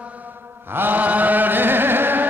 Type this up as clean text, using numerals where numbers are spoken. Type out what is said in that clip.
Hare.